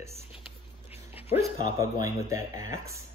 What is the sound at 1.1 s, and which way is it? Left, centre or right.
Dog, centre.